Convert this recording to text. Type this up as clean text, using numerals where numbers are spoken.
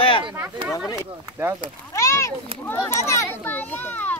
দাও তো।